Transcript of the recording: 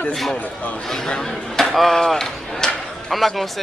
This moment. I'm not gonna say.